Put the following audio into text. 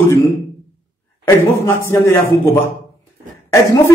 Mu Eddie Murphy ma tiyan ya fun goba. Eddie Murphy.